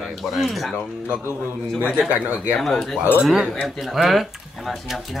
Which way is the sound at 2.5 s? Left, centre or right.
Centre.